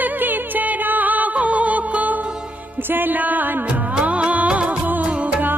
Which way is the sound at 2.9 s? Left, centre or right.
Right.